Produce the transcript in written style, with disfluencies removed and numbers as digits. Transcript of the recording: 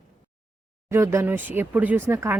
Hero Dhanush ఎప్పుడు చూసినా.